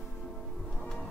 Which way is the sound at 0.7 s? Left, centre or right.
Centre.